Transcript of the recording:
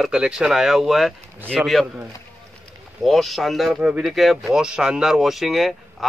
Collection आया हुआ है। ये भी अब बहुत शानदार फैब्रिक है, बहुत शानदार वॉशिंग है।